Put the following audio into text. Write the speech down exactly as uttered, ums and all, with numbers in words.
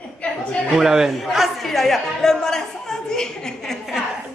¿Cómo la ven? Ah, sí, mira, mira, la embarazada, sí.